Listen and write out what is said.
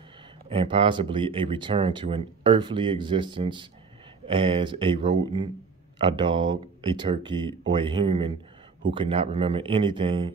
and possibly a return to an earthly existence as a rodent, a dog, a turkey, or a human who could not remember anything.